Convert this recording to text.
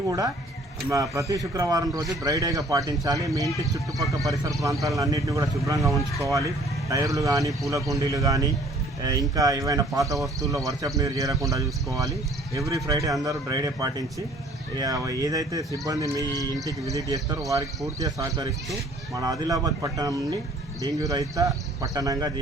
కూడా ప్రతి శుక్రవారం రోజు డ్రై డేగా పాటించాలి. మీ ఇంటి చుట్టుపక్కల పరిసర ప్రాంతాలను అన్నింటినీ కూడా శుభ్రంగా ఉంచుకోవాలి. టైర్లు కానీ, పూల కుండీలు కానీ, ఇంకా ఏవైనా పాత వస్తువుల్లో వర్షపు నీరు చేరకుండా చూసుకోవాలి. ఎవ్రీ ఫ్రైడే అందరూ డ్రై డే పాటించి ఏదైతే సిబ్బంది మీ ఇంటికి విజిట్ చేస్తారో వారికి పూర్తిగా సహకరిస్తూ మన ఆదిలాబాద్ పట్టణంని డెంగ్యూ రహిత పట్టణంగా.